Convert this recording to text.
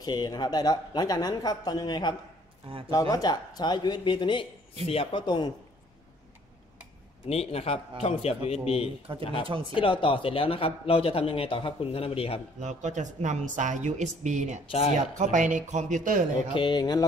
เคนะครับได้แล้วหลังจากนั้นครับทำยังไงครับ เราก็จะใช้ USB ตัวนี้เสียบก็ตรง นี้นะครับช่องเสียบ USB เขาจะมีช่องเสียบ ที่เราต่อเสร็จแล้วนะครับ เราจะทำยังไงต่อครับคุณธนบดีครับ เราก็จะนำสาย USB เนี่ย ใช่ เสียบเข้าไปในคอมพิวเตอร์เลยครับ โอเคงั้นเรา